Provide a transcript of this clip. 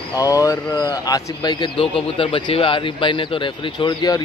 और आसिफ भाई के 2 कबूतर बचे हुए, आरिफ भाई ने तो रेफरी छोड़ दिया। और।